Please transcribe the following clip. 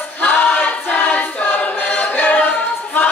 Hard times, call 'em little girls.